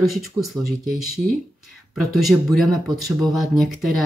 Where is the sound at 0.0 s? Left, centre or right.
Centre.